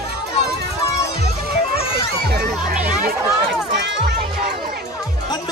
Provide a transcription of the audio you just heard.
Bánh.